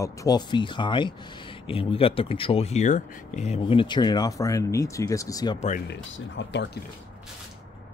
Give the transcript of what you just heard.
12 feet high, and we got the control here, and we're going to turn it off right underneath so you guys can see how bright it is and how dark it is.